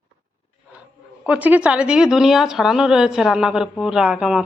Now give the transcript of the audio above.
করছি কি চারিদিকে দুনিয়া ছড়ানো রয়েছে রান্নাঘরে পুরো আগামা।